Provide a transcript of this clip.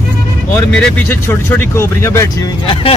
और मेरे पीछे छोटी छोटी कोबरियां बैठी हुई हैं।